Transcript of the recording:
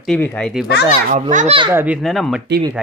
मट्टी भी खाई थी, पता है आप लोगों को? पता है अभी इसने ना मट्टी भी खाई।